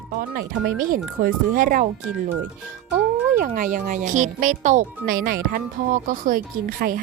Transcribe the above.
ตอนไหนทำไมไม่เห็นเคยซื้อให้เรากินเลย โอ้ยยังไงยังไงยังไงคิดไม่ตกไหนๆท่านพ่อก็เคยกินไข่